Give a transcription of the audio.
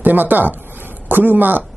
で、また、車。